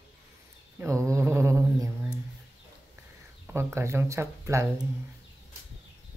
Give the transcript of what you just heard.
Ô, nhiều mà. Qua cả trong chấp lời.